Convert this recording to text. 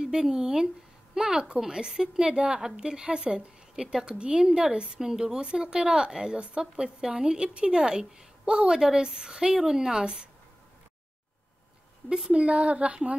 البنين، معكم الست ندى عبد الحسن لتقديم درس من دروس القراءة للصف الثاني الابتدائي، وهو درس خير الناس. بسم الله الرحمن.